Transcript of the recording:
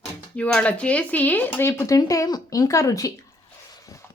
ఇవాళ చేసి రేపు తింటే ఇంకా రుచి.